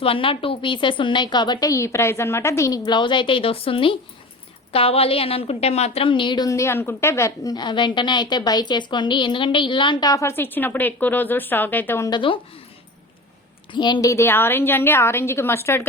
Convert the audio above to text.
1 are 2 pieces ఉన్నాయి కాబట్టి ఈ ప్రైస్ అనమాట. దీనికి బ్లౌజ్ అయితే ఇది వస్తుంది. కావాలి అని అనుకుంటే మాత్రం, నీడ్ ఉంది అనుకుంటే వెంటనే అయితే బై చేసుకోండి. ఎందుకంటే ఇలాంటి ఆఫర్స్ ఇచ్చినప్పుడు ఎక్కువ రోజులు స్టాక్ అయితే ఉండదు. అండ్ ఇది ఆరెంజ్ అండి. ఆరెంజ్కి మస్టర్డ్.